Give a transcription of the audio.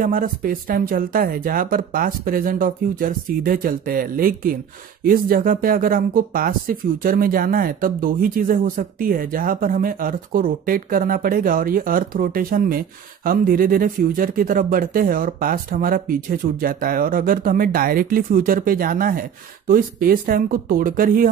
हमारा space time चलता है, जहां पर पास्ट, प्रेजेंट और फ्यूचर सीधे चलते हैं। लेकिन इस जगह पे अगर हमको पास्ट से फ्यूचर में जाना है तब दो ही चीजें हो सकती है, जहां पर हमें अर्थ को रोटेट करना पड़ेगा और ये अर्थ रोटेशन में हम धीरे धीरे फ्यूचर की तरफ बढ़ते हैं और पास्ट हमारा पीछे छूट जाता है। और अगर तो हमें डायरेक्टली फ्यूचर पे जाना है तो इस स्पेस टाइम को तोड़कर ही।